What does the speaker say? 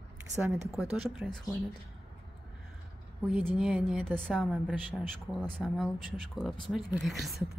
С вами такое тоже происходит? Уединение — это самая большая школа, самая лучшая школа. Посмотрите, какая красота.